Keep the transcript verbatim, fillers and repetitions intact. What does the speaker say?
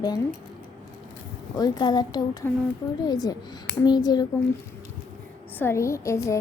ওই কালারটা উঠানোর পরে এই যে আমি যেরকম, সরি, এই যে।